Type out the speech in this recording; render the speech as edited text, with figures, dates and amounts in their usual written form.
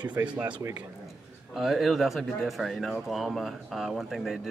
You faced last week? It'll definitely be different. You know, Oklahoma, one thing they do.